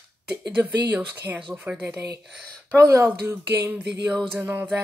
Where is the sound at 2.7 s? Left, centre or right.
Right.